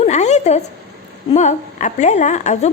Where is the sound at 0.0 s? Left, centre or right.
Left.